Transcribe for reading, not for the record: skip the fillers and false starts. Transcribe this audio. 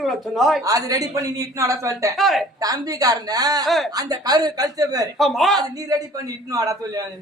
சொன்னாய். அது ரெடி பண்ணி நீ இட்டுன்னு வாடா சொல்லிட்டேன். தம்பிக்காரன அந்த கரு கழிச்ச பேரு. ஆமா. அது நீ ரெடி பண்ணி இட்டுன்னு வாடா சொல்லி.